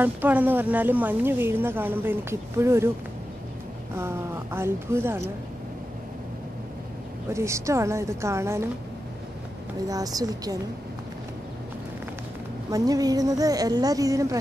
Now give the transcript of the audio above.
തണുപ്പാണെന്ന് പറഞ്ഞാലും മഞ്ഞ് വീഴുന്ന കാണുമ്പോൾ എനിക്കിപ്പോഴും ഒരു അത്ഭുതമാണ്, ഒരിഷ്ടമാണ് ഇത് കാണാനും ഇത് ആസ്വദിക്കാനും. മഞ്ഞ് വീഴുന്നത് എല്ലാ രീതിയിലും.